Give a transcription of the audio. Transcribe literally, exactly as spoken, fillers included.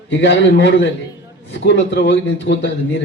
ಈಗಾಗಲೇ ನೋಡಿದೆ, ಅಲ್ಲಿ ಸ್ಕೂಲ್ ಹತ್ರ ಹೋಗಿ ನಿಂತ್ಕೊಂತ ಇದೆ ನೀರು.